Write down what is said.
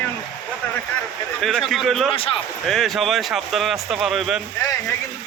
এটা কি কইলো? এ সবাই সাবধানে রাস্তা পার হইবেন।